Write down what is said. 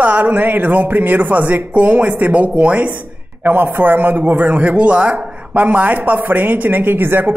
Claro, né? Eles vão primeiro fazer com stablecoins, é uma forma do governo regular, mas mais para frente, né? Quem quiser